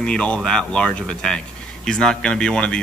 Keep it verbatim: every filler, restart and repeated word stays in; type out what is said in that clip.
Need all that large of a tank. He's not gonna be one of these.